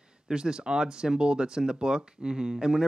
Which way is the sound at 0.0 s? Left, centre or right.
Right.